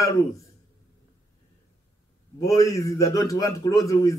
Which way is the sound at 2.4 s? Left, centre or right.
Centre.